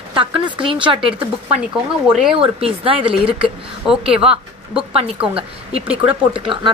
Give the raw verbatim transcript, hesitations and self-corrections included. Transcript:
டக்குன்னு ஸ்க்ரீன்ஷாட் எடுத்து புக் பண்ணிக்கோங்க. ஒரே ஒரு பீஸ் தான் இதில் இருக்குது. ஓகேவா? புக் பண்ணிக்கோங்க. இப்படி கூட போட்டுக்கலாம்.